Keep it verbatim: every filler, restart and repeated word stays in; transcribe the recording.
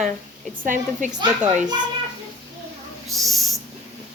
It's time to fix the toys. Psst.